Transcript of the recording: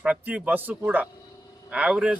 ప్రతి బస్సు కూడా యావరేజ్.